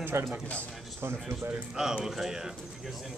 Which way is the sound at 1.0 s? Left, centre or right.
Right.